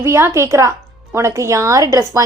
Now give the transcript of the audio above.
திவ்யா கேக்குறா, உனக்கு யாரு ட்ரெஸ்?